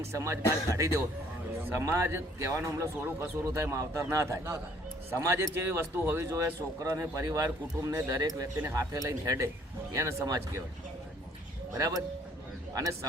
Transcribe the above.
સમાજ બહાર કાઢી દેવો. સમાજ કહેવાનો મતલબ સોરું કસોરું થાય, માવતર ના થાય. સમાજ એક એવી વસ્તુ હોવી જોઈએ, છોકરાને, પરિવાર, કુટુંબને, દરેક વ્યક્તિને હાથે લઈને હેડે એને સમાજ કહેવાય, બરાબર? અને.